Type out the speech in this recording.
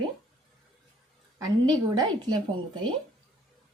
అన్నీ కూడా ఇట్లే పొంగుతాయి.